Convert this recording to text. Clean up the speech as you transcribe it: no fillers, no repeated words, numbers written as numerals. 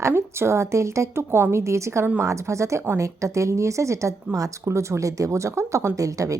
আমি তেলটা একটু কমই দিয়েছি, কারণ মাছ ভাজাতে অনেকটা তেল নিয়েছে, যেটা মাছগুলো ঝোলে দেবো যখন তখন তেলটা বেরিয়ে।